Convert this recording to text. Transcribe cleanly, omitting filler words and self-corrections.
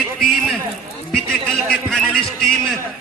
Team बीते कल के फाइनलिस्ट टीम।